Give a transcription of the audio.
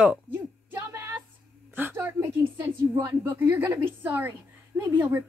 You dumbass! Start making sense, you rotten book, or you're gonna be sorry. Maybe I'll rip